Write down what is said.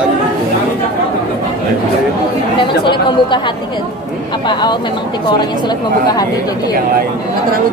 Lagi gitu. Memang sulit membuka hati nggak? Apa Al memang tipe orang yang sulit membuka hati jadi ya? Yang lain. Nggak terlalu.